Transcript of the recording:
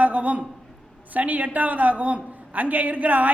சனி எட்டாவதாகவும் அங்கே இருக்கிற.